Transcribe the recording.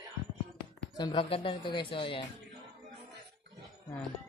Sobrang ganda nito guys, oh, yan. Yan.